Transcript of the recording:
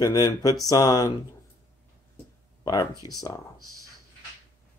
And then puts on barbecue sauce.